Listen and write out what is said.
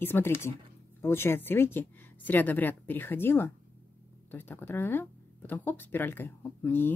И смотрите, получается, видите, с ряда в ряд переходила. То есть так вот, потом хоп, спиралькой, хоп, вниз.